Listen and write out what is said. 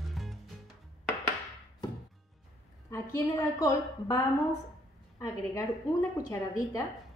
Aquí en el alcohol vamos a agregar una cucharadita.